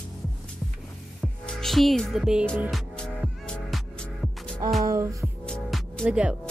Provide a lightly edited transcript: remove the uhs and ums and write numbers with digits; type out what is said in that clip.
She's the baby of the goat.